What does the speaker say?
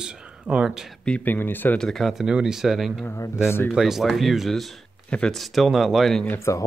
Aren't beeping when you set it to the continuity setting, then replace the fuses. If it's still not lighting, if the